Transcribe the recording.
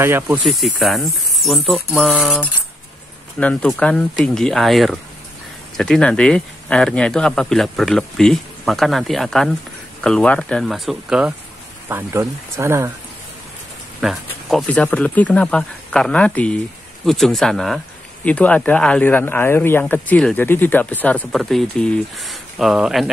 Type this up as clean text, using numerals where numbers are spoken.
Saya posisikan untuk menentukan tinggi air. Jadi nanti airnya itu apabila berlebih, maka nanti akan keluar dan masuk ke tandon sana. Nah, kok bisa berlebih kenapa? Karena di ujung sana itu ada aliran air yang kecil, jadi tidak besar seperti di